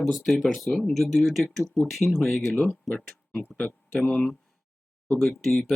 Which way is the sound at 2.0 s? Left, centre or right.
Left.